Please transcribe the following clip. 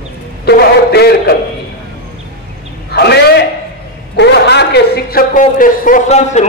तो बहुत देर कर दी। हमें कोढ़ा के शिक्षकों के शोषण से।